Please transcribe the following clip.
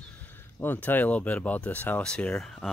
I'll tell you a little bit about this house here.